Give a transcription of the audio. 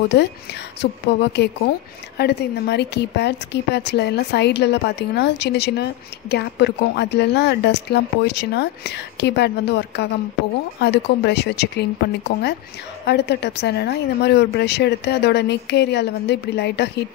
போது சூப்பராக கேட்கும். அடுத்து இந்த மாதிரி கீபேட்ஸில் எல்லாம் சைட்லலாம் பார்த்தீங்கன்னா சின்ன சின்ன கேப் இருக்கும். அதுலலாம் டஸ்ட்லாம் போயிடுச்சுன்னா கீபேட் வந்து ஒர்க் ஆகாமல் போகும். அதுக்கும் ப்ரஷ் வச்சு க்ளீன் பண்ணிக்கோங்க. அடுத்த டிப்ஸ் என்னென்னா, இந்த மாதிரி ஒரு ப்ரஷ் எடுத்து அதோட நெக் ஏரியாவில் வந்து இப்படி லைட்டாக ஹீட்